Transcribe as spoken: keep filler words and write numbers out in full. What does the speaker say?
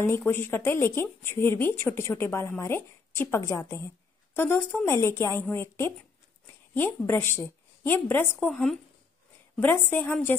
की कोशिश करते हैं, लेकिन फिर भी छोटे छोटे बाल हमारे चिपक जाते हैं। तो दोस्तों मैं लेके आई हूँ एक टिप, ये ब्रश से। ये ब्रश को हम ब्रश से हम जैसे।